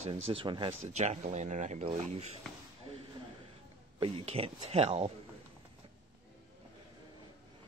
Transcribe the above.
This one has the jack-o'-lantern, I believe. But you can't tell.